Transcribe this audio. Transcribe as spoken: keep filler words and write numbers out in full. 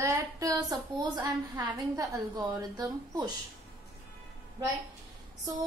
That uh, suppose I'm having the algorithm push, right? So